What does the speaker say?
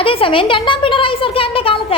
അതേസമയം രണ്ടാം പിണറായി സർക്കാരിന്റെ കാലത്ത്